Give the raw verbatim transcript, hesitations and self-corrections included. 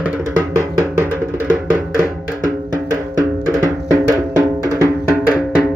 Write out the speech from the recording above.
(no speech)